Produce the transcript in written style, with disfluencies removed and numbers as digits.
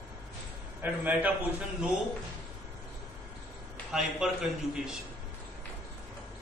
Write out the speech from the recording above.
At meta position no hyperconjugation.